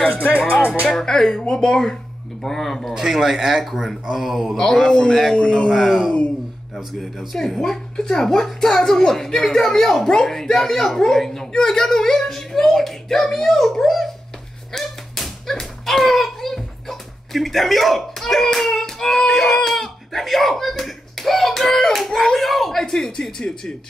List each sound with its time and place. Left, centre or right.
0.5 s speech: left
0.9 s speech: centre
2.9 s speech: centre
4.6 s speech: centre
5.7 s speech: centre
14.7 s a sound: centre
19.3 s speech: centre